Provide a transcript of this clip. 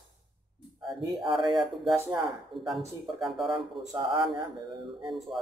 Tadi area tugasnya instansi perkantoran perusahaan ya, BUMN,